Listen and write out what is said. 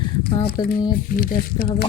ওকে নিয়ে দিতে আসতে হবে।